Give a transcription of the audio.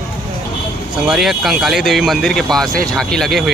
संगवारी है कंकाली देवी मंदिर के पास है, झांकी लगे हुए।